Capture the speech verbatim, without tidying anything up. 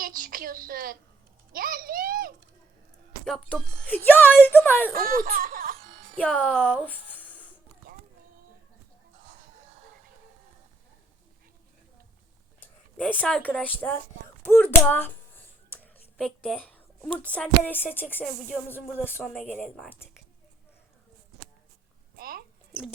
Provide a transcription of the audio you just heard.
Çıkıyorsun? Geldi. Yaptım. Ya öldüm ay- Umut. Ya of. Neyse arkadaşlar. Burada bekle. Umut, sen de reset çeksene, videomuzun burada sonuna gelelim artık. Ne?